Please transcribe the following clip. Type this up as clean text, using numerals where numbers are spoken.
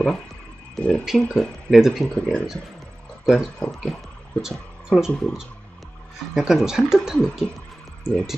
이제 핑크, 레드 핑크 계열이죠. 가까이서 봐볼게요. 그쵸? 컬러 좀 보이죠? 약간 좀 산뜻한 느낌? 네,